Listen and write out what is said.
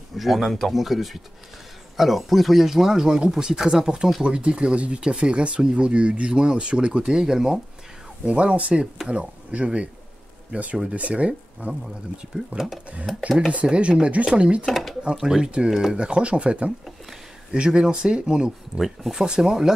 Je vais en même temps. Vous montrer de suite. Alors, pour nettoyer le joint groupe aussi très important pour éviter que les résidus de café restent au niveau du joint sur les côtés également. On va lancer, alors je vais bien sûr le desserrer, hein, on va regarder un petit peu, voilà. Je vais le desserrer, je vais le mettre juste en limite, en limite d'accroche en fait, hein, et je vais lancer mon eau. Oui. Donc forcément, là